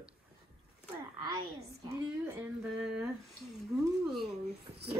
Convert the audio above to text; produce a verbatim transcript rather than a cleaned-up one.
What are you? Scooby-Doo and the Ghouls.